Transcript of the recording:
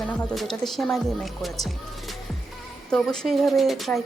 না হয়তো যেটাতে সেমাই দিয়ে মেক করেছেন। তো অবশ্যই এইভাবে ট্রাই।